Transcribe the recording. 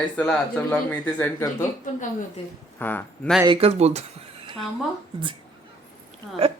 चला, आजचा ब्लॉग मी इथे सेंड करतो. गिफ्ट पण कमी होते. हा, नाही, एकच बोलतो. हा, मग हा.